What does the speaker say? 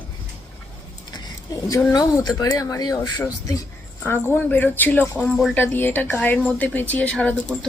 এই জন্য হতে পারে আমার এই অস্বস্তি। আগুন বেরোচ্ছিল কম্বলটা দিয়ে, এটা গায়ের মধ্যে পেঁচিয়ে সারা দুপুর।